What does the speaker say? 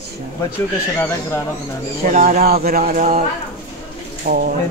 बच्चों का शरारा गरारा बना ले। शरारा गरारा और।